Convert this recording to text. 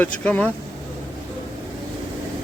Açık ama.